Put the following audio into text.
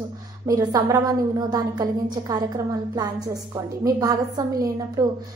మీరు సంభ్రమాన్ని, వినోదాన్ని కలిగించే కార్యక్రమాలు ప్లాన్ చేసుకోండి. మీ భాగస్వామి లేనప్పుడు